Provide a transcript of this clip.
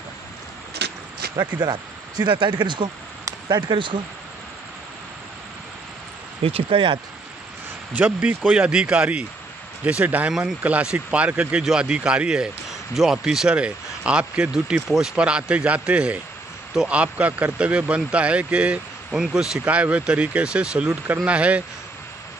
रख इधर हाथ, सीधा टाइट कर इसको, टाइट कर इसको, ये चिपका हाथ। जब भी कोई अधिकारी, जैसे diamond classic park के जो अधिकारी है, जो ऑफिसर है, आपके ड्यूटी पोस्ट पर आते जाते हैं, तो आपका कर्तव्य बनता है कि उनको सिखाए हुए तरीके से सैल्यूट करना है।